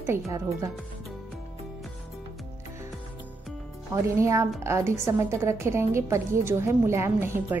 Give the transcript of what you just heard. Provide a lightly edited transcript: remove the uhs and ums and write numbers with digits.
तैयार होगा। और इन्हें आप अधिक समय तक रखे रहेंगे पर ये जो है मुलायम नहीं पड़ेगा।